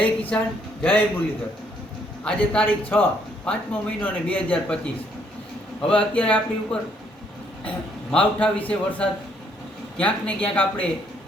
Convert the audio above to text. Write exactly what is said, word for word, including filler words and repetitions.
જય કિસાન, જય મુરલીધર. આજે તારીખ છ, પાંચમો મહિનો અને બે હજાર પચીસ. હવે અત્યારે આપણી ઉપર માવઠા વિશે વરસાદ ક્યાંક ને ક્યાંક આપણે.